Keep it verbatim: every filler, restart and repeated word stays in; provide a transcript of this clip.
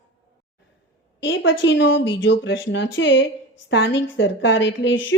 એ પછીનો બીજો પ્રશ્ન છે, સ્થાનિક સરકાર એટલે શું?